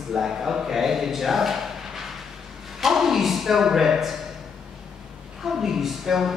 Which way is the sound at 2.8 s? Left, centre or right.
Centre.